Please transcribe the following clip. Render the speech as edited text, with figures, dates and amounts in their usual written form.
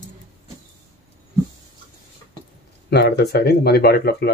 நான் அடுத்த சாரி இந்த மாதிரி பாடிக்குள்ள ஃபுல்லாக.